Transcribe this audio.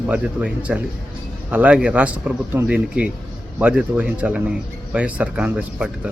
బాధ్యత వహించాలి. అలాగే రాష్ట్ర ప్రభుత్వం దీనికి బాధ్యత వహించాలని వైఎస్ఆర్ కాంగ్రెస్ పార్టీ.